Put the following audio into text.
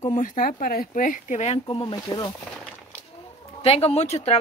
Cómo está para después que vean cómo me quedó. Tengo mucho trabajo.